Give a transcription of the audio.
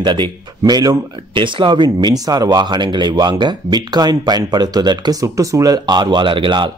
மேலும் டெஸ்லாவின் மின்சார வாகனங்களை வாங்க பிட்காயின் பயன்படுத்துவதற்கு சுற்றுச்சூழல் ஆர்வலர்களால்.